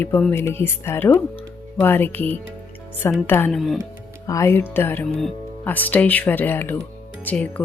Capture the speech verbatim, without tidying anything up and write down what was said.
దీపం వెలిగిస్తారో వారికి సంతానము, ఆయుర్దారము, అష్టైశ్వర్యాలు చేకూరు.